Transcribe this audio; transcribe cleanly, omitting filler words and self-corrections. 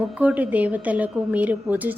ముక్కోటి దేవతలకు మీరు పూజ.